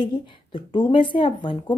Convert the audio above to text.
तो 2 में से आप 1 को।